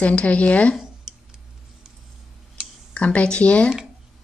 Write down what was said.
Center here. Come back here.